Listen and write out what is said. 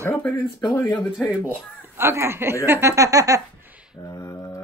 I hope I didn't spill any on the table. Okay. Okay.